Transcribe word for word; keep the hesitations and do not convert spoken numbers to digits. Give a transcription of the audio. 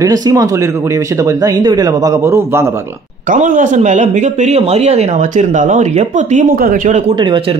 அப்படின்னு சீமான் சொல்லியிருக்கக்கூடிய விஷயத்தை பத்தி தான் இந்த வீடியோல நம்ம பார்க்க போறோம். வாங்க பார்க்கலாம். கமல்ஹாசன் மேல மிகப்பெரிய மரியாதை நான் வச்சிருந்தாலும் அவர் எப்போ திமுக கட்சியோட கூட்டணி வச்சிருந்தாலும்.